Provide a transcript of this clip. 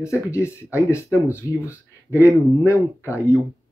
Eu sempre disse, ainda estamos vivos, Grêmio não caiu.